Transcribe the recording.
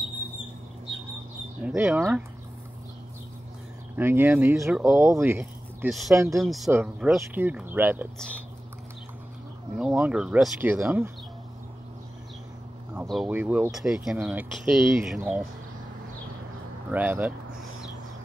There they are. And again, these are all the descendants of rescued rabbits. We no longer rescue them, although we will take in an occasional rabbit.